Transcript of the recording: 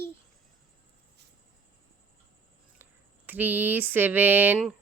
3 7।